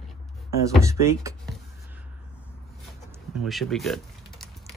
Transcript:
as we speak, and we should be good.